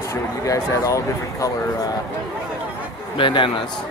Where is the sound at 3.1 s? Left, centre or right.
Left.